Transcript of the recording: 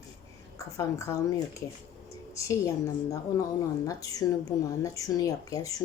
Kafan kalmıyor ki. Şey anlamında ona onu anlat, şunu bunu anlat, şunu yap gel, şunu.